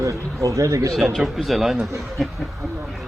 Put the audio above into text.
Olcay da geç Şey çok güzel aynen.